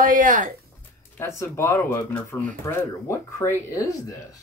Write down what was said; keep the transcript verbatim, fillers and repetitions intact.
Oh, yeah. That's the bottle opener from the Predator. What crate is this?